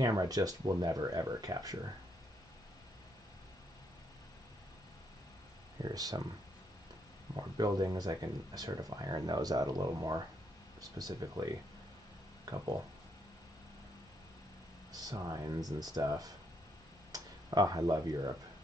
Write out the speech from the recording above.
Camera just will never ever capture. Here's some more buildings. I can sort of iron those out a little more specifically. A couple signs and stuff. Oh, I love Europe.